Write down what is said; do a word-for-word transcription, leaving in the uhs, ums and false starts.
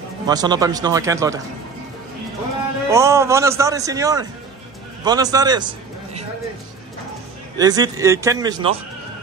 Mal schauen, ob er mich noch erkennt, Leute. Oh, buenas tardes, señor. Buenas tardes. Ihr seht, ihr kennt mich noch.